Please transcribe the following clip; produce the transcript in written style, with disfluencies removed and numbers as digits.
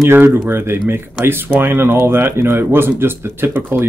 Vineyard where they make ice wine and all that. You know, it wasn't just the typical,